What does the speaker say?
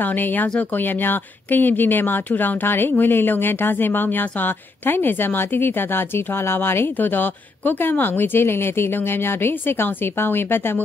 ဆောင်တဲ့ ရာဇဝတ်ကွန်ရက်များ ကရင်ပြည်နယ်မှာ ထူထောင်ထားတဲ့ ငွေလိမ်လုပ်ငန်း ဒါဇင်ပေါင်းများစွာ ထိုင်းနယ်စပ်မှာ တိတိတသာ ကြီးထွားလာပါတယ်။ သို့သော် ကိုးကန့်မှ ငွေကြေးလိမ်လည်သည့်လုပ်ငန်းများတွင် စစ်ကောင်စီပါဝင်ပတ်သက်မှု